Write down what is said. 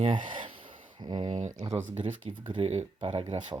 Rozgrywki w gry paragrafowe.